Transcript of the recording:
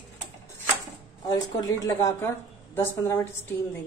और इसको लिड लगाकर 10-15 मिनट स्टीम देंगे।